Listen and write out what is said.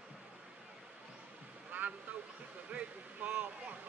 ឡានទៅគិតរេមកបោះ។